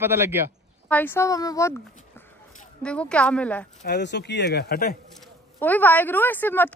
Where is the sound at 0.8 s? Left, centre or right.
Centre.